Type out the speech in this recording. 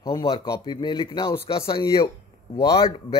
Homework copy में लिखना, उसका संग ये वर्ड।